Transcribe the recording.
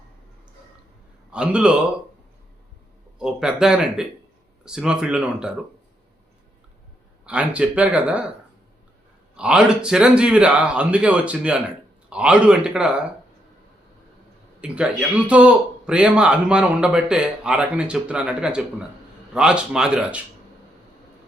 అందులో ఓ పెద్ద ఆయనండి, సినిమా ఫీల్డ్లోనే ఉంటారు. ఆయన చెప్పారు కదా, ఆడు చిరంజీవిరా అందుకే వచ్చింది అన్నాడు. ఆడు అంటే ఇక్కడ ఇంకా ఎంతో ప్రేమ అభిమానం ఉండబట్టే ఆ రకంగా నేను చెప్తున్నాను అన్నట్టుగా ఆయన చెప్పుకున్నారు. రాజ్ మాదిరాజ్.